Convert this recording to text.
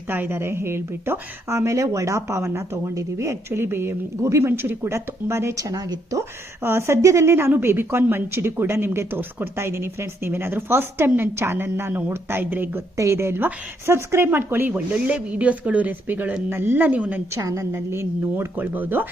ಇದ್ದಾರೆ ಹೇಳಿಬಿಟ್ಟು. ಆಮೇಲೆ ವಡಾಪಾವನ್ನು ತೊಗೊಂಡಿದ್ದೀವಿ. ಆ್ಯಕ್ಚುಲಿ ಗೋಬಿ ಮಂಚೂರಿ ಕೂಡ ತುಂಬಾ ಚೆನ್ನಾಗಿತ್ತು. ಸದ್ಯದಲ್ಲೇ ನಾನು ಬೇಬಿಕಾರ್ನ್ ಮಂಚೂರಿ ಕೂಡ ನಿಮಗೆ ತೋರಿಸ್ಕೊಡ್ತಾ ಇದ್ದೀನಿ ಫ್ರೆಂಡ್ಸ್. ನೀವೇನಾದರೂ ಫಸ್ಟ್ ಟೈಮ್ ನನ್ನ ಚಾನಲ್ನ ನೋಡ್ತಾ ಇದ್ರೆ ಗೊತ್ತೇ ಇದೆ ಅಲ್ವಾ, ಸಬ್ಸ್ಕ್ರೈಬ್ ಮಾಡ್ಕೊಳ್ಳಿ. ಒಳ್ಳೊಳ್ಳೆ ವೀಡಿಯೋಸ್ಗಳು, ರೆಸಿಪಿಗಳನ್ನೆಲ್ಲ ನೀವು ನನ್ನ ಚಾನಲ್ನಲ್ಲಿ ನೋಡ್ಕೊಳ್ಬೋದು.